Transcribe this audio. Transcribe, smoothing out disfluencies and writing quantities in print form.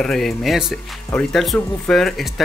RMS. Ahorita el subwoofer está